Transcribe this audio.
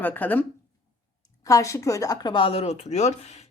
Bakalım. Karşı köyde akrabaları oturuyor.